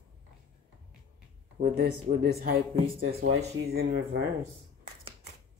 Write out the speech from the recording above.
With this High Priestess, why she's in reverse?